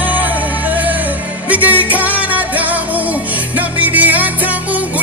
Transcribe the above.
Ningeikana damu, naamini hata Mungu.